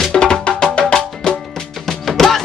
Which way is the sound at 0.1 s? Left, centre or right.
Left.